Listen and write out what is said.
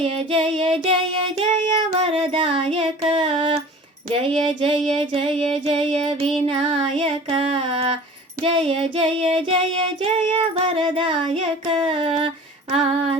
ಜಯ ಜಯ ಜಯ ವರದಾಯಕ, ಜಯ ಜಯ ಜಯ ಜಯ Vinayaka, ಜಯ ಜಯ ಜಯ ಜಯ ವರದಾಯಕ.